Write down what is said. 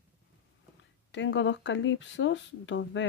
Tengo dos calipsos, dos verdes.